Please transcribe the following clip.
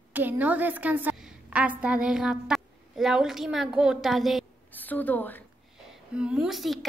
Que no descansa hasta derramar la última gota de sudor. Música.